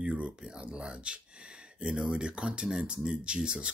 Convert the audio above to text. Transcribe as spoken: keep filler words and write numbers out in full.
Europe at large. You know, the continent need Jesus.